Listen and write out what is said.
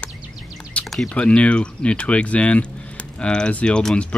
Keep putting new twigs in as the old ones